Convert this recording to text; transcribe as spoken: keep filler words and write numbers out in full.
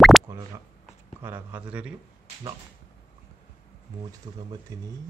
これが、殻が外れるよ。な。もうちょっと頑張ってね。